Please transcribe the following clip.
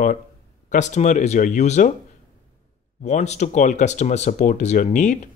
Your customer is your user, wants to call customer support is your need.